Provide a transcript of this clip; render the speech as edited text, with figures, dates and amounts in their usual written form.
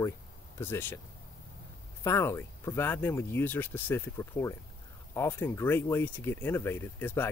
Position. Finally, provide them with user-specific reporting. Often great ways to get innovative is by